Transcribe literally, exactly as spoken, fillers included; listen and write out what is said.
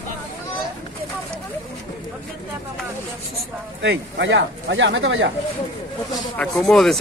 Ey, vaya, vaya, mete allá. Acomódense.